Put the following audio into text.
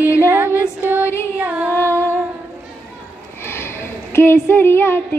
Love स्टोरिया। Kesariya.